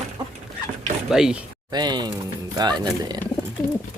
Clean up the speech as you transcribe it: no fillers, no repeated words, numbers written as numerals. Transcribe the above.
Bye! Peng! Kain na din.